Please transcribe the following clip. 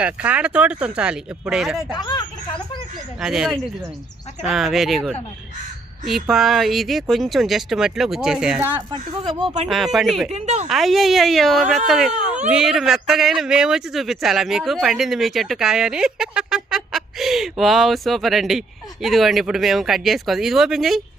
కాడతోటి తుంచాలి ఎప్పుడైనా. అదే అదే. ఇదిగోండి. Very good. ఇది కొంచెం జస్ట్ మట్టిలో గుచ్చేసేయాలి. పట్టుకో, ఓ పండిపోయి. అయ్యయ్యో, మెత్తగా మీరు మెత్తగైనా మేము వచ్చి చూపించాలా మీకు పండింది మీ చెట్టు కాయని? వావ్, సూపర్ అండి. ఇదిగోండి, ఇప్పుడు మేము కట్ చేసుకోవాలి. ఇది ఓపెన్ చేయి.